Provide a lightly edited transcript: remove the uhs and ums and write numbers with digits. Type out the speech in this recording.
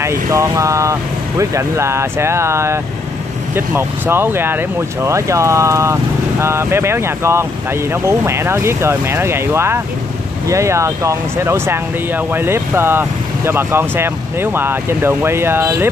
Con quyết định là sẽ trích một số ra để mua sữa cho bé béo nhà con, tại vì nó bú mẹ nó riết rồi mẹ nó gầy quá. Với con sẽ đổ xăng đi quay clip cho bà con xem. Nếu mà trên đường quay clip.